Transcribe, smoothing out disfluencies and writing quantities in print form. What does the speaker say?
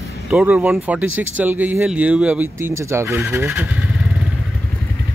Total 146 चल गई है, लिए हुए अभी 3 से 4 दिन हुए हैं।